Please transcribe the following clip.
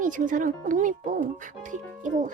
증사랑 너무 예뻐. 어떻게 이거.